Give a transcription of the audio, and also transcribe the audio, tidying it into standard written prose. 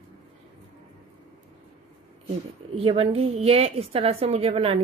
ये बन गई। ये इस तरह से मुझे बनानी।